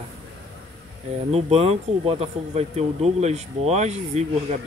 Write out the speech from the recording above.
No banco, o Botafogo vai ter o Douglas Borges, Igor Gabriel.